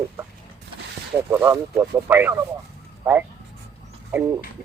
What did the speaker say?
ปรากฏว่ามันกวดบ่ไป ไป อัน